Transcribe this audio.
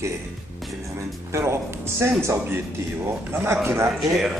Che veramente, però senza obiettivo la macchina è